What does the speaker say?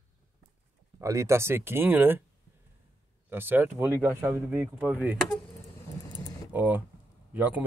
Ali tá sequinho, né? Tá certo? Vou ligar a chave do veículo para ver. Ó, já começou.